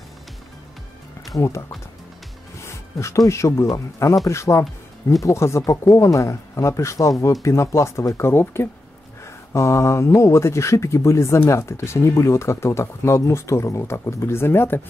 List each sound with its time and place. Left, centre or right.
1.3 s speech: left
2.6 s speech: left